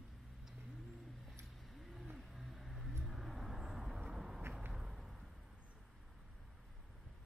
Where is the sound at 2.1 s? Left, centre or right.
Centre.